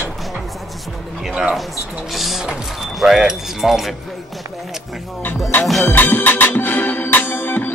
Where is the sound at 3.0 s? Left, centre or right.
Centre.